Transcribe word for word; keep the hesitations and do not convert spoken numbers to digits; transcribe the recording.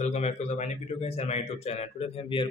Welcome back to the my video guys and my YouTube channel. Today we are